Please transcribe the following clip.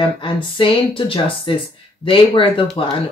And saying to justice, they were the one.